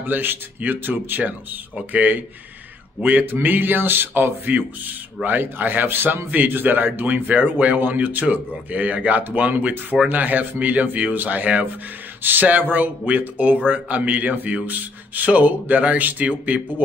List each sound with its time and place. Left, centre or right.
0.0 s a man's voice: right
12.2 s a man's voice: right